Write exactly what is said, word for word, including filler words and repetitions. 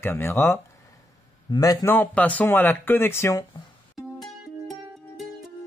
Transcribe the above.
Caméra. Maintenant, passons à la connexion.